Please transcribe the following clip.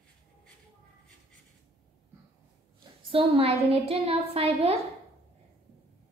So myelinated nerve fiber.